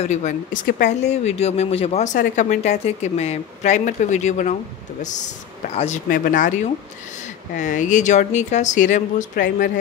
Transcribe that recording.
Everyone, इसके पहले video में मुझे बहुत सारे कमेंट आए थे कि मैं प्राइमर पे वीडियो बनाऊं, तो बस आज मैं बना रही हूँ। ये जॉर्डनी का serum boost primer है।